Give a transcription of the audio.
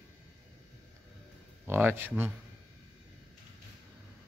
Ótimo.